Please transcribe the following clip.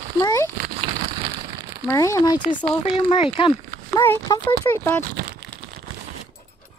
Murray? Murray, am I too slow for you? Murray, come. Murray, come for a treat, bud.